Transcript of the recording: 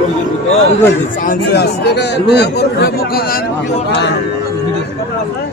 কি বলছিস?